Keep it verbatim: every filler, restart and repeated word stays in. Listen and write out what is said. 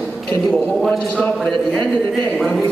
can do a whole bunch of stuff, but at the end of the day, when we